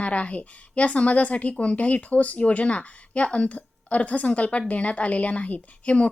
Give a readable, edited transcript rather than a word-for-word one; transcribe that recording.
आहे. या समाजासाठी कोणत्याही ठोस योजना या अर्थसंकल्पात देण्यात आलेल्या नाहीत. हे मोठं.